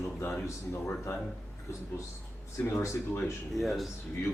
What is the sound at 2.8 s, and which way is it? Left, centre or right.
Speech, left.